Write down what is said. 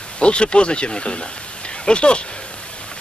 Лучше поздно, чем никогда. Ну что ж,